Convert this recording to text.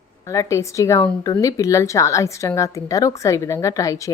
చాలా టేస్టీగా ఉంటుంది, పిల్లలు చాలా ఇష్టంగా తింటారు. ఒకసారి ఈ విధంగా ట్రై చేయండి.